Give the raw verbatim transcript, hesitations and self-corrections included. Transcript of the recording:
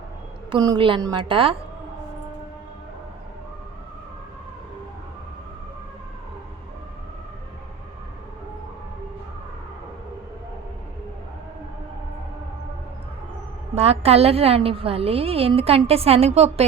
పునుగులు అనమాట. బాగా కలర్ రానివ్వాలి, ఎందుకంటే శనగపప్పు.